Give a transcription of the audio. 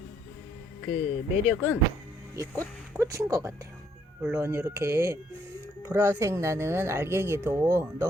그 매력은 이 꽃인 것 같아요. 물론 이렇게 보라색 나는 알갱이도.